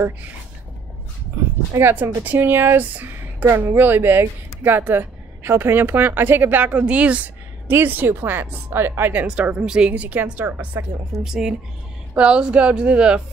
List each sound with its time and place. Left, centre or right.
1.8 s speech: right
11.2 s speech: centre